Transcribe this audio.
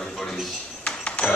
Everybody's.